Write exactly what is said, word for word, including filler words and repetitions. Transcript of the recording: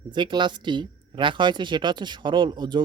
যে ক্লাসটি রাখা হয়েছে সেটা হচ্ছে সরল ও।